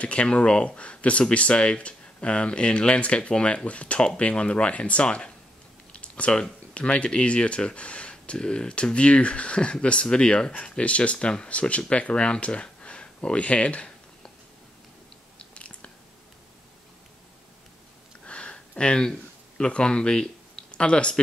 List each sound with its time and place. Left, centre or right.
0.0 s speech: left
5.9 s computer keyboard: left
6.7 s speech: left
15.3 s biting: left
18.2 s a sound: left